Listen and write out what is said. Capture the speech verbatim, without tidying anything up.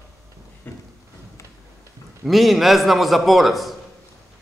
Mi ne znamo za poraz.